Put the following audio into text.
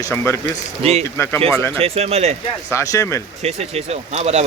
100 piece वो कितना कम वाला है ना? 600 ml है. 600 ml. 600, 600, हाँ, बराबर.